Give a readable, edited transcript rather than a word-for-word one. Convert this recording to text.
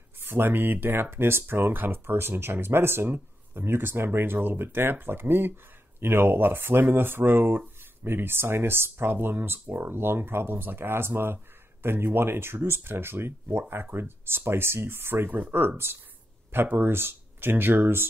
Phlegmy, dampness prone kind of person in Chinese medicine, the mucous membranes are a little bit damp like me, you know, a lot of phlegm in the throat, maybe sinus problems or lung problems like asthma, then you want to introduce potentially more acrid, spicy, fragrant herbs, peppers, gingers.